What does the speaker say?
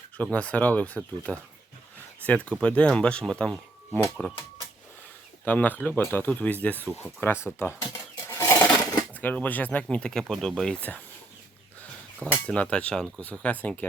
Щоб насирали все тут. Сітку ПДМ, бачимо, там мокро. Там нахльобато, а тут везде сухо. Красота. Скажу, бо чесник мені таке подобається. Класти на тачанку, сухесеньке.